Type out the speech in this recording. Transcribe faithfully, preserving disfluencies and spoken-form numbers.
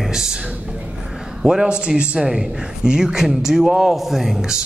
What else do you say? You can do all things.